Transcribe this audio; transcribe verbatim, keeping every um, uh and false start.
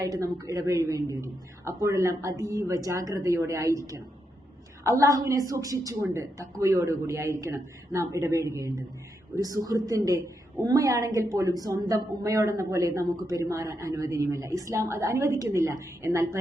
നമുക്ക് ഇടപഴകേണ്ടി വരും. അപ്പോഴെല്ലാം അതീവ ജാഗ്രതയോടെ ആയിരിക്കണം. അള്ളാഹുവിനെ സൂക്ഷിച്ചുകൊണ്ട് തഖ്വയോടുകൂടി ആയിരിക്കണം നാം ഇടപഴകേണ്ടത്. ഒരു സുഹൃത്തിന്റെ ഉമ്മയാണെങ്കിൽ പോലും സ്വന്തം ഉമ്മയോടെന്ന പോലെ നമുക്ക് പെരുമാറാൻ അനുവദനീയമല്ല. ഇസ്ലാം അത് അനുവദിക്കുന്നില്ല. എന്നാൽ.